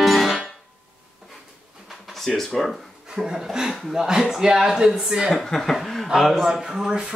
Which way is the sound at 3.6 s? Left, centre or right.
Centre.